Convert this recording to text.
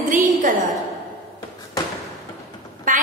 Green color.